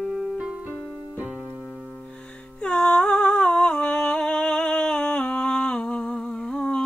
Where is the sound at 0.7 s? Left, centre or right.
Right.